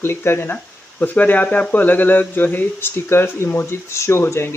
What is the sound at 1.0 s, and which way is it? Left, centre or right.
Speech, left.